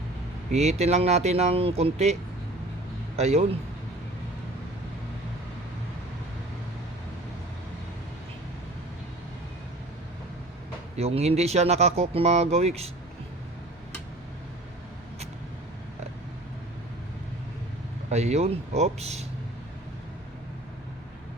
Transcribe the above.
Pihitin lang natin ng kunti. Ayun. Yung hindi siya nakakook mga gawiks. Ayun, oops.